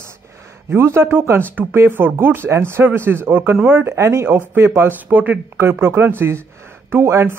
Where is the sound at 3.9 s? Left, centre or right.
Right.